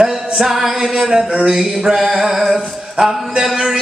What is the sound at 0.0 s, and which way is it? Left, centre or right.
Music, centre.